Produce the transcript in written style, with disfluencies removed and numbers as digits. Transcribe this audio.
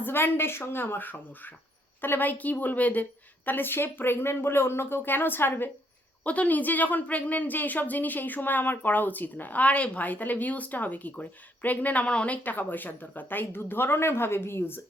হাজব্যান্ডের সঙ্গে আমার সমস্যা। তাহলে ভাই কি বলবে এদের? তাহলে সে প্রেগনেন্ট বলে অন্য কেউ কেন ছাড়বে? ও তো নিজে যখন প্রেগনেন্ট যে এইসব জিনিস এই সময় আমার করা উচিত নয়। আরে ভাই, তাহলে ভিউজটা হবে কি করে? প্রেগনেন্ট, আমার অনেক টাকা পয়সার দরকার, তাই দু ধরনের ভাবে ভিউজ।